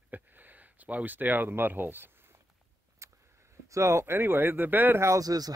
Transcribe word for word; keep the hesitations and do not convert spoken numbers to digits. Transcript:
That's why we stay out of the mud holes. So anyway, the bed houses